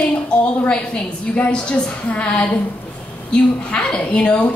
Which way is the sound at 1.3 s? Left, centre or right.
Left.